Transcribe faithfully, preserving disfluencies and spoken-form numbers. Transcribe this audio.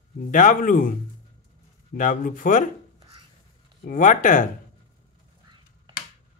W, W for water.